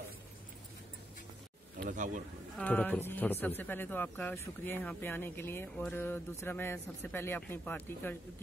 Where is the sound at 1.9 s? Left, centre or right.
Right.